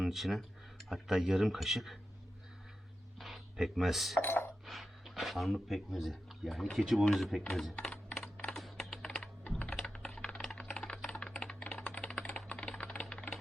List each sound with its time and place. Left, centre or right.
0.0 s speech: centre
3.2 s a sound: centre
4.2 s dishes: left
4.6 s speech: centre
7.8 s computer keyboard: centre
8.5 s typing: centre